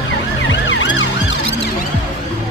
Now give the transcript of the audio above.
(no speech)